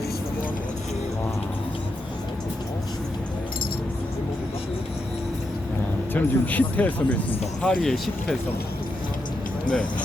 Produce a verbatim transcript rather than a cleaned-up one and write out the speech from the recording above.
와. 아, 저는 지금 시테섬에 있습니다. 파리의 시테섬. 네.